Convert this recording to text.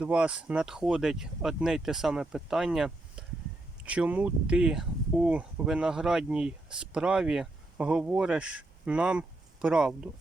Вас надходить одне й те саме питання: чому ти у виноградній справі говориш нам правду?